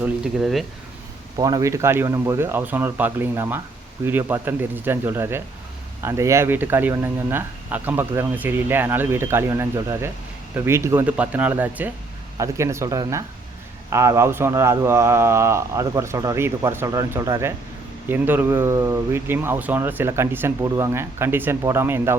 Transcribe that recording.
சொல்லிட்டு இருக்கிறாரு. போன வீட்டு காலி பண்ணும்போது ஹவுஸ் ஓனர் பார்க்கலீங்களாமா, வீடியோ பார்த்தா தெரிஞ்சுட்டான்னு சொல்கிறாரு. அந்த ஏன் வீட்டு காலி பண்ணேன்னு சொன்னால் அக்கம் பக்கத்துலவங்க சரியில்லை, அதனால் வீட்டை காலி பண்ணேன்னு சொல்கிறாரு. இப்போ வீட்டுக்கு வந்து 10 நாள் தாச்சு. அதுக்கு என்ன சொல்கிறாருன்னா, ஹவுஸ் ஓனர் அது குறை சொல்கிறாரு, இது குறை சொல்கிறாருன்னு சொல்கிறாரு. எந்த ஒரு வீட்லேயும் ஹவுஸ் ஓனர் சில கண்டிஷன் போடுவாங்க. கண்டிஷன் போடாமல் எந்த